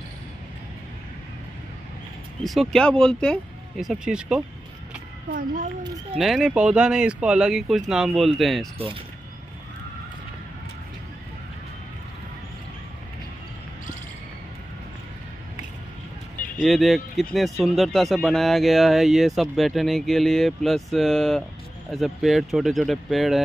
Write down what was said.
इसको क्या बोलते हैं ये सब चीज़ को? पौधा बोलते हैं। नहीं नहीं, पौधा नहीं, इसको अलग ही कुछ नाम बोलते हैं इसको। ये देख कितने सुंदरता से बनाया गया है ये सब बैठने के लिए, प्लस ऐसे पेड़, छोटे-छोटे पेड़ हैं।